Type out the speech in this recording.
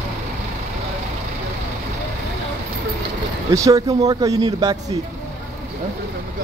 You sure it can work or you need a back seat? Huh?